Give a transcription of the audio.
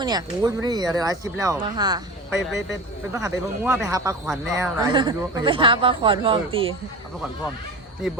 เนี่ย โอ้ยอยู่นี่ได้หลายคลิปแล้ว มาค่ะ ไปเบิ่งหาไปเบิ่งงัวไปหาปลาขวัญแน่หลายอยู่ ไปหาปลาขอนพร้อมตี หาปลาขวัญพร้อมนี่